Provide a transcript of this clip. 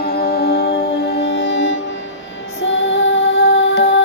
Sa.